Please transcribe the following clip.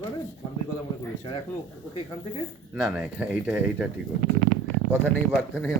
ভাগ্নির কথা মনে করেছে। আর এখন ওকে এখান থেকে না না, এইটা ঠিক হচ্ছে, কথা নেই বার্তা নেই।